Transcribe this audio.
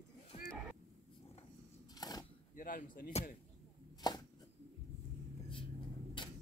یه رای مسنی خریم.